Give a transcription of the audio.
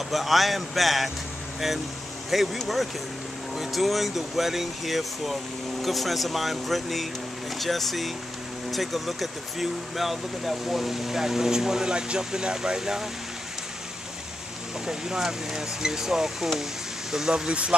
But I am back, and hey, we working. We're doing the wedding here for good friends of mine, Brittany and Jesse. Take a look at the view. Mel, look at that water in the back. Don't you want to like jump in that right now? Okay, you don't have to answer me. It's all cool. The lovely